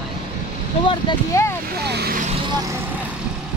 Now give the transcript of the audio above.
الورده ديالي هذه الورده ديالي.